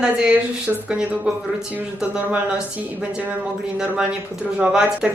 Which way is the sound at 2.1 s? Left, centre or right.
Centre.